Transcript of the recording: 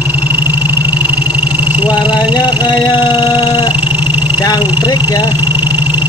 Suaranya kayak jangkrik ya.